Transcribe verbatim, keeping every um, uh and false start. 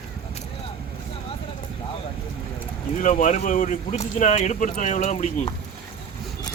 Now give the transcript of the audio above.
இதில் மறுபடியும் பிடிச்சிச்சுன்னா எடுப்படுத்த எவ்வளோ தான் பிடிக்கும்.